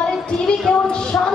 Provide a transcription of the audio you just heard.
TV के उन।